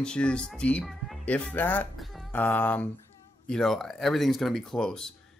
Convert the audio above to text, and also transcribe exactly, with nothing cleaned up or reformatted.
Inches deep, if that. Um, you know, everything's gonna be close.